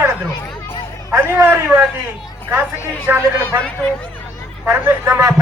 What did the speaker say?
ಮಾಡಿದ್ರು. ಅನಿವಾರ್ಯವಾಗಿ ಖಾಸಗಿ ಶಾಲೆಗಳು ಬಂತು. ನಮ್ಮ.